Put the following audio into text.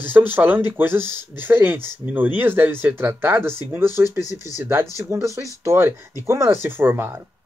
Estamos falando de coisas diferentes. Minorias devem ser tratadas segundo a sua especificidade, segundo a sua história, de como elas se formaram.